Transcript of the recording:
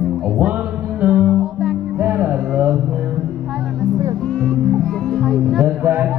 I want them to know that I love them, that that